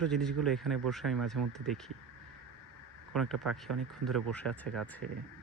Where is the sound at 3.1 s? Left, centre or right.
Centre.